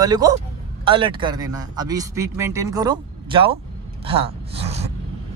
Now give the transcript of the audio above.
वाले को अलर्ट कर देना है। अभी स्पीड मेंटेन करो, जाओ। हाँ।